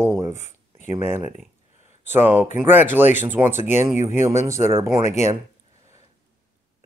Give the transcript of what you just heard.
Of humanity. So congratulations once again, you humans that are born again.